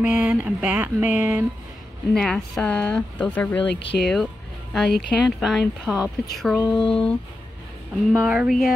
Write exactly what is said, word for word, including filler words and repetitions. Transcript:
Man, Batman, NASA. Those are really cute. Uh, you can't find Paw Patrol, Mario.